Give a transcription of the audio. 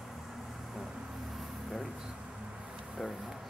Berries. Very nice.